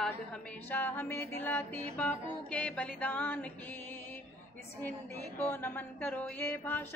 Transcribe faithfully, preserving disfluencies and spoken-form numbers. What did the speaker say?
हमेशा हमें दिलाती बापू के बलिदान की। इस हिंदी को नमन करो, ये भाषा।